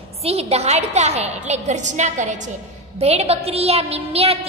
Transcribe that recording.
સિંહ દહાડતા હૈ એટલે ગર્જના કરે છે. ભેડ બકરિયા મિમ્યાતી.